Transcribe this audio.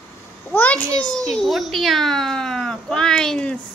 ये इसकी गोटियाँ, कॉइन्स।